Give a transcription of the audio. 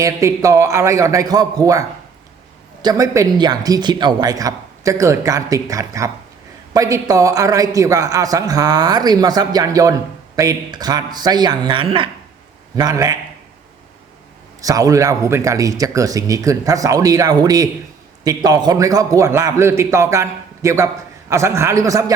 ติดต่ออะไรกับในครอบครัว จะไม่เป็นอย่างที่คิดเอาไว้ครับ จะเกิดการติดขัดครับ ไปติดต่ออะไรเกี่ยวกับอสังหาริมทรัพย์ยานยนต์ ติดขัดซะอย่างนั้นน่ะ นั่นแหละ เสาหรือราหูเป็นกาลีจะเกิดสิ่งนี้ขึ้น ถ้าเสาดีราหูดี ติดต่อคนในครอบครัวราบรื่นติดต่อกันเกี่ยวกับอสังหาริมทรัพย์